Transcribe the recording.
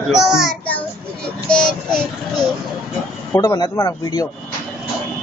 Photo बना तुम्हारा video.